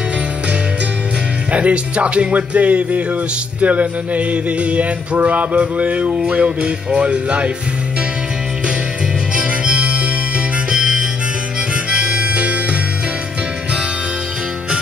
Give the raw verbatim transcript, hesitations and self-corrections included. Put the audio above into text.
And he's talking with Davy, who's still in the Navy and probably will be for life.